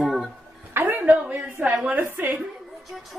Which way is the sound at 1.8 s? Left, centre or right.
Right.